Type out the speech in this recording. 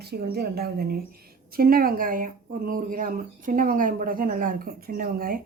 அரிசி வந்து ரெண்டாவது தண்ணி. சின்ன வெங்காயம் ஒரு 100 கிராம். சின்ன வெங்காயம் போட்டால் தான் நல்லாயிருக்கும். சின்ன வெங்காயம்.